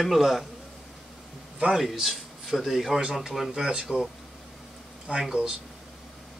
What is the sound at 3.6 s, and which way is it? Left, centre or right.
Speech, centre.